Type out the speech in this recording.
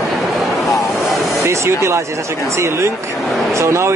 This utilizes, as you can see, Lync. So now